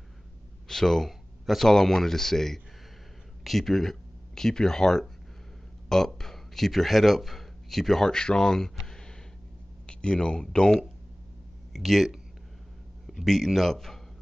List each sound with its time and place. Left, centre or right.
0.7 s speech: centre
8.8 s a sound: centre
9.8 s speech: centre
11.7 s a man's voice: centre